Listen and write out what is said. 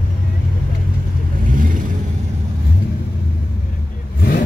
(no speech)